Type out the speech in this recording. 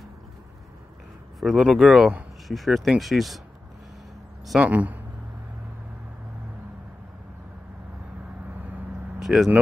For a little girl, she sure thinks she's something. She has no